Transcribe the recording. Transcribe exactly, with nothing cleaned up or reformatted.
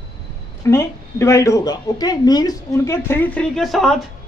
में डिवाइड होगा। Okay, means उनके थ्री थ्री के साथ।